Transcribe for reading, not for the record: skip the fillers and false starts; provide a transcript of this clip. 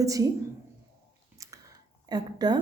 একটা।